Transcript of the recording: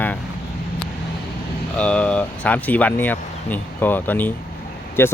3-4 วันนี้ครับ นี่ก็ตอนนี้